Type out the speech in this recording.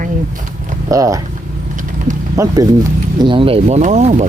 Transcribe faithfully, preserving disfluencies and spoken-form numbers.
อ่า มันเป็นอหยังไดบ่เนาะบัด